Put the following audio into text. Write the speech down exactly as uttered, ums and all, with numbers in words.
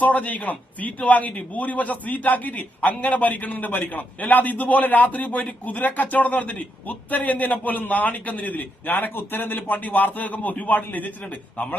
ജയിക്കണം. സീറ്റ് വാങ്ങിയിട്ട് ഭൂരിപക്ഷ സീറ്റാക്കിയിട്ട് അങ്ങനെ ഭരിക്കണമെന്ന് ഭരിക്കണം. അല്ലാതെ ഇതുപോലെ രാത്രി പോയിട്ട് കുതിര കച്ചവടം നടത്തിയിട്ട് ഉത്തരേന്ത്യനെ പോലും നാണിക്കുന്ന രീതിയിൽ, ഞാനൊക്കെ ഉത്തരേന്ത്യയിൽ പണ്ടി വാർത്ത കേൾക്കുമ്പോൾ ഒരുപാട് ലജിച്ചിട്ടുണ്ട്. നമ്മളെ.